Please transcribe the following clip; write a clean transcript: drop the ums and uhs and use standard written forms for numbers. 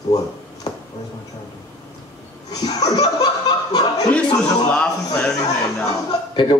What? Where's my charger? These two just laughing for everything now. Pick a.